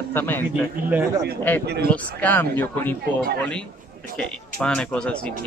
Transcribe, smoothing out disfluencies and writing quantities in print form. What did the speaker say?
Quindi è lo scambio con i popoli, perché il pane cosa significa?